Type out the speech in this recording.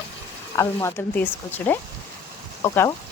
అవి మాత్రం తీసుకొచ్చుడే. ఒక.